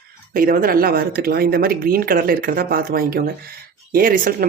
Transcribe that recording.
இப்போ இதை வந்து நல்லா வறுத்துக்கலாம். இந்த மாதிரி க்ரீன் கலரில் இருக்கிறதா பார்த்து வாங்கிக்கோங்க. ஏன் ரிசல்ட்.